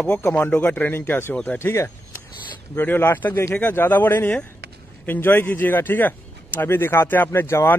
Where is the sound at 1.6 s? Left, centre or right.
Left.